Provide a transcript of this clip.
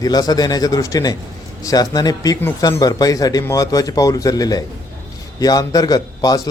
दिलासा देण्याच्या दृष्टीने शासनाने पीक नुकसान भरपाईसाठी महत्त्वाचे पाऊल उचललेले आहे. या अंतर्गत 5.